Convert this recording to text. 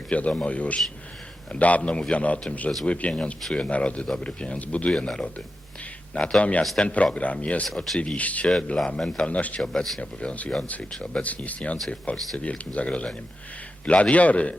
Wiadomo już dawno mówiono o tym, że zły pieniądz psuje narody, dobry pieniądz buduje narody. Natomiast ten program jest oczywiście dla mentalności obecnie obowiązującej czy obecnie istniejącej w Polsce wielkim zagrożeniem. Dla Diory.